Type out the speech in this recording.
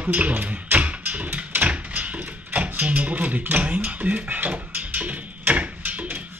ではね、そんなことできないので。